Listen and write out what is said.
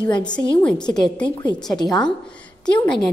UN စာရင်းဝင်ဖြစ်တဲ့သင်းခွေချပ်တွေဟာ တရုတ်နိုင်ငံ